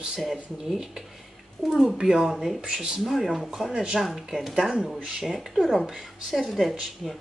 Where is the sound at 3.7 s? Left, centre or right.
Centre.